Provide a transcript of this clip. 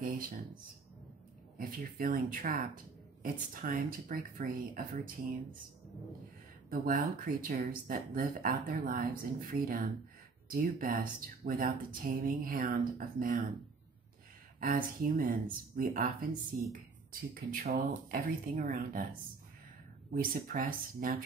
Obligations. If you're feeling trapped, it's time to break free of routines. The wild creatures that live out their lives in freedom do best without the taming hand of man. As humans, we often seek to control everything around us. We suppress natural